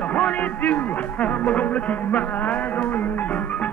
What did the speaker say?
Honey, do, I'm gonna keep my eyes on you.